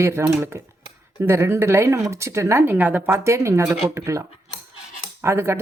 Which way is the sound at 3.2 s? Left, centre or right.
Right.